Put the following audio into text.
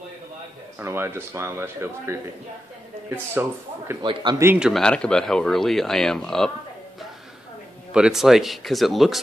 I don't know why I just smiled. That shit was creepy. It's so freaking, like, I'm being dramatic about how early I am up, but it's like, because it looks